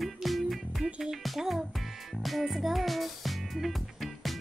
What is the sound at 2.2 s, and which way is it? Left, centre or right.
Music, centre.